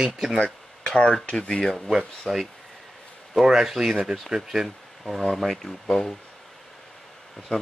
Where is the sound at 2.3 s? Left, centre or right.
Left.